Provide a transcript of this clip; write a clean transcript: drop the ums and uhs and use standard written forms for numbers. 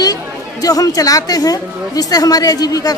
जो हम चलाते हैं जिससे हमारे आजीविका।